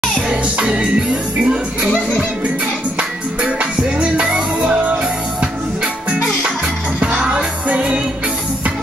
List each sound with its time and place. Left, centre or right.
0.3 s music: centre
3.0 s music: right
7.0 s music: right